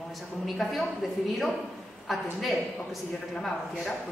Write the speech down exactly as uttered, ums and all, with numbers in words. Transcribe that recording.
Con esa comunicación decidiron atender o que se lle reclamaba, que era.